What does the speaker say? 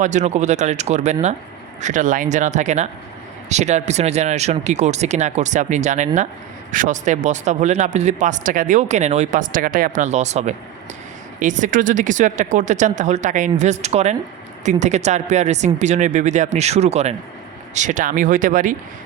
জন্য কবুতর কালেক্ট করবেন না, সেটা লাইন জানা থাকে না, সেটার পিছনে জেনারেশন কী করছে কি না করছে আপনি জানেন না। সস্তায় বস্তা ভরলেন, আপনি যদি 5 টাকা দিয়েও কেনেন, ওই 5 টাকাটাই আপনার লস হবে। এই সেক্টরে যদি কিছু একটা করতে চান তাহলে টাকা ইনভেস্ট করেন, 3 থেকে 4 পেয়ার রেসিং পিজনের বেবি দিয়ে আপনি শুরু করেন। সেটা আমি হইতে পারি।